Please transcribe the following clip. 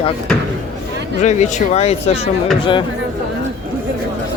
Як? Вже відчувається, що ми вже.